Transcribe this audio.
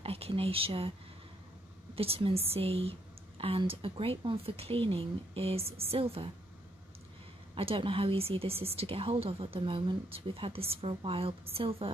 Echinacea, vitamin C, and a great one for cleaning is silver. I don't know how easy this is to get hold of at the moment. We've had this for a while, but silver.